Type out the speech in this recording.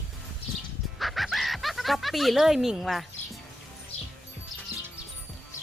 ก๊อปปี้เลยมิ่งว่ะ